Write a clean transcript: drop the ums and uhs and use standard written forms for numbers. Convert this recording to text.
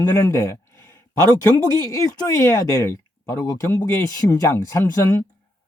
되는데 바로 경북이 일조해야 될 바로 그 경북의 심장 삼선.